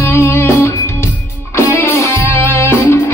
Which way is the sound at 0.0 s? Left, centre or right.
Left.